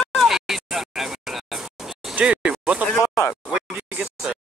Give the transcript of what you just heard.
Peanut M&M. Dude, what the fuck? Where did you get